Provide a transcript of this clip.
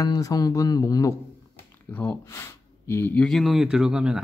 성분 목록. 그래서 이 유기농이 들어가면.